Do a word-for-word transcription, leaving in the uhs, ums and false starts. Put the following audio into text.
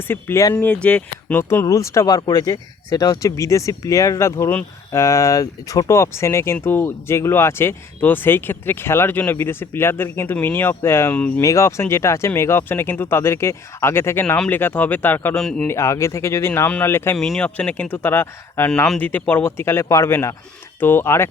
Player নিয়ে যে নতুন রুলসটা বার করেছে, সেটা হচ্ছে বিদেশি প্লেয়াররা ধরুন ছোটো অপশানে কিন্তু যেগুলো আছে, তো সেই ক্ষেত্রে খেলার জন্য বিদেশি প্লেয়ারদের কিন্তু mini of mega option যেটা আছে, মেগা অপশানে কিন্তু তাদেরকে আগে থেকে নাম লেখাতে হবে। তার কারণ আগে থেকে যদি নাম না লেখায়, মিনি অপশানে কিন্তু তারা নাম দিতে পরবর্তীকালে পারবে না। তো আর।